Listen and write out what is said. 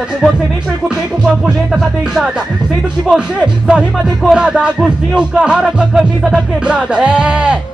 Com você nem perco tempo, panfuleta tá deitada. Sendo que você só rima decorada. Agostinho Carrara com a camisa da quebrada. É.